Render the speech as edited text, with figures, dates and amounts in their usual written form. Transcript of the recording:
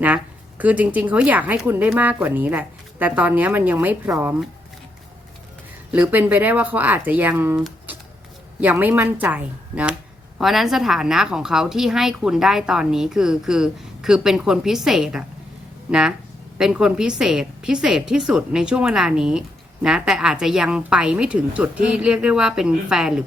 นะคือจริง ๆเขาอยากให้คุณได้มากกว่านี้แหละ แต่ตอนนี้มันยังไม่พร้อม หรือเป็นไปได้ว่าเขาอาจจะยังไม่มั่นใจนะเพราะนั้นสถานะของเขาที่ให้คุณได้ตอนนี้คือเป็นคนพิเศษอะนะ เป็นคนพิเศษพิเศษที่สุดในช่วงเวลานี้นะ แต่อาจจะยังไปไม่ถึงจุดที่เรียกได้ว่าเป็นแฟนหรือ